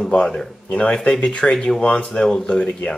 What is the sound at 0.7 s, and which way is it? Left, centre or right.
Speech, left.